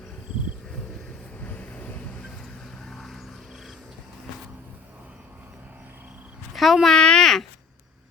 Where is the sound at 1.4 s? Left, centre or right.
Left.